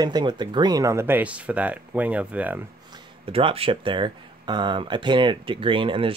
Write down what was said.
Same thing with the green on the base for that wing of the dropship there. I painted it green, and there's